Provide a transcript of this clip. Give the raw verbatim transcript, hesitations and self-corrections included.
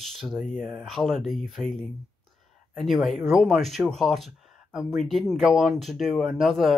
To the uh, holiday feeling. Anyway, it was almost too hot, and we didn't go on to do another.